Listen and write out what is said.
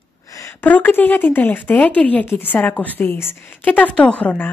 Πρόκειται για την τελευταία Κυριακή της Σαρακοστής και ταυτόχρονα